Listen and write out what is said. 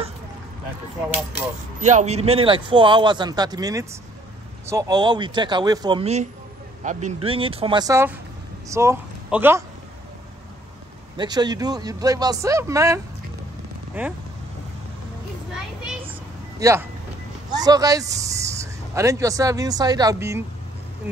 Like 4 hours plus. Yeah, we remaining like 4 hours and 30 minutes. So all we take away from me, I've been doing it for myself. So, Oga, make sure you drive yourself, man. Yeah? Yeah. So guys, arrange yourself inside. I'll be in.